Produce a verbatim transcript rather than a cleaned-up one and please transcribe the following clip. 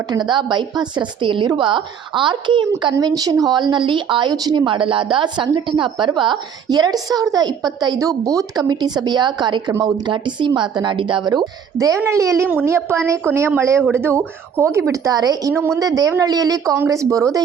ಪಟ್ಟಣದ ಬೈಪಾಸ್ ರಸ್ತೆಯಲ್ಲಿರುವ ಆರ್ಕೆಎಂ ಕನ್ವೆನ್ಷನ್ ಹಾಲ್ನಲ್ಲಿ ಆಯೋಜನೆ ಮಾಡಲಾದ ಸಂಘಟನಾ ಪರ್ವ ಎರಡು ಸಾವಿರದ ಇಪ್ಪತ್ತೈದು ಬೂತ್ ಕಮಿಟಿ ಸಭೆಯ ಕಾರ್ಯಕ್ರಮ ಉದ್ಘಾಟಿಸಿ ಮಾತನಾಡಿದ ಅವರು, ದೇವನಹಳ್ಳಿಯಲ್ಲಿ ಮುನಿಯಪ್ಪನೇ ಕೊನೆಯ ಮೊಳೆ ಹೊಡೆದು ಹೋಗಿಬಿಡ್ತಾರೆ. ಇನ್ನು ಮುಂದೆ ದೇವನಹಳ್ಳಿಯಲ್ಲಿ ಕಾಂಗ್ರೆಸ್ ಬರೋದೇ.